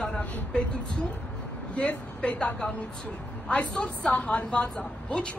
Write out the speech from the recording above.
Նշանակում պետություն եւ պետականություն։ Այսօր սա հարված է ոչ։